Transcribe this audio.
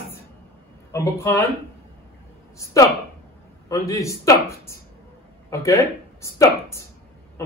On peut prendre stop. On dit stopped. Ok? Stopped.